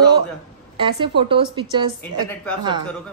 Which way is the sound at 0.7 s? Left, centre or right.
Centre.